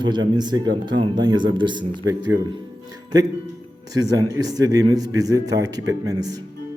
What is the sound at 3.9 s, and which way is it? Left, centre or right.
A man's voice, centre.